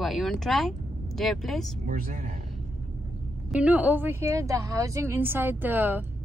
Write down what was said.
What, you want to try? Their place? Where's that at? You know, over here, the housing inside the.